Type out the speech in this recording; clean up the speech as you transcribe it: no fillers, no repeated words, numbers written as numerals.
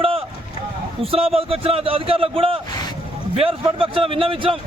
కూడా హుస్నాబాద్కు వచ్చిన అధికారులకు కూడా బీఆర్ఎస్ పార్టీ పక్షాన విన్నవించాం.